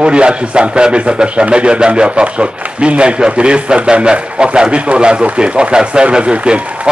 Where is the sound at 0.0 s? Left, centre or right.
Right.